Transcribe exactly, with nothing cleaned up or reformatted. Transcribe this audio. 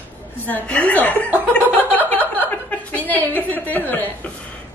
ふざけんぞ。みんなに見せて、それ。